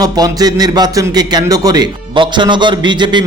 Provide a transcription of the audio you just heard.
পঞ্চায়েত নির্বাচনকে কেন্দ্র করে বক্সনগর বিজেপি।